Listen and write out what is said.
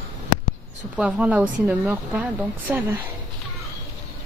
Ce poivron là aussi ne meurt pas, donc ça va.